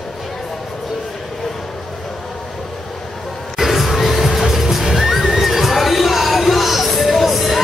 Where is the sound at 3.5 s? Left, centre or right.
Centre.